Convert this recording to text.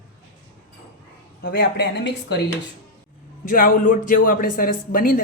હવે આપણે એને મિક્સ કરી લઈશું. જો આવું લોટ જેવું આપણે સરસ બની.